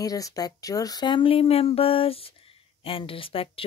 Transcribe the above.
Respect your family members and respect.